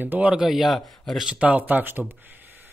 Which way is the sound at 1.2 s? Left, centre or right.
Centre.